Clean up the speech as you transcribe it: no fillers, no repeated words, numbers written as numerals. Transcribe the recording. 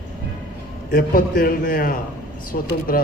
77ನೆಯ ಸ್ವತಂತ್ರ.